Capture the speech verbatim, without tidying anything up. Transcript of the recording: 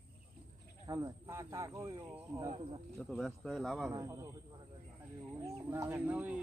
যত ব্যস্ত হয়ে লাভ হবে।